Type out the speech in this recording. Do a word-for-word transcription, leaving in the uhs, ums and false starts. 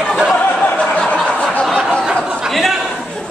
You know?